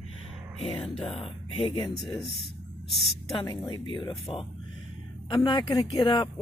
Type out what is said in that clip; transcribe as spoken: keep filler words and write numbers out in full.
And uh, Higgins is stunningly beautiful. I'm not gonna get up.